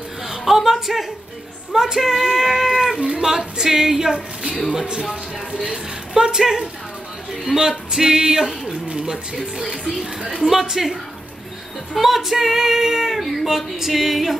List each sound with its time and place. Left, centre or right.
0.2 s a sound: centre
1.7 s music: centre
2.0 s speech: centre
4.1 s a woman's voice: right
5.6 s a woman's voice: right
8.9 s music: centre
10.4 s speech: centre
11.9 s speech: centre
13.1 s speech: centre